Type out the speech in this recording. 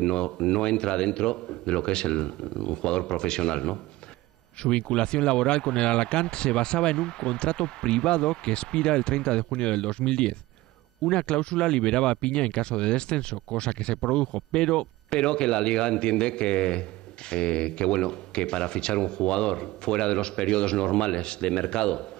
No entra dentro de lo que es un jugador profesional, ¿no? Su vinculación laboral con el Alacant se basaba en un contrato privado que expira el 30 de junio del 2010. Una cláusula liberaba a Piña en caso de descenso, cosa que se produjo, pero que la Liga entiende que para fichar un jugador fuera de los periodos normales de mercado.